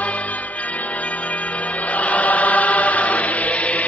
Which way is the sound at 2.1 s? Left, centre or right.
Left.